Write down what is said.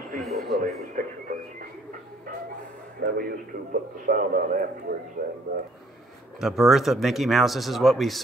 Steamboat Willie was picture first. Then we used to put the sound on afterwards. And The birth of Mickey Mouse. This is what we